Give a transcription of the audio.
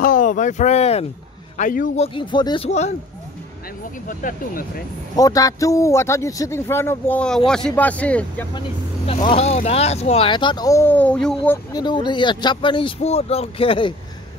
Oh, my friend, are you working for this one? I'm working for Tattoo, my friend. Oh, tattoo. I thought you sit in front of Wasibashi. Japanese. Oh, that's why. I thought, oh, you work, you do the Japanese food. Okay.